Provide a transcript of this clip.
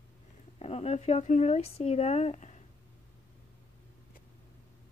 I don't know if y'all can really see that.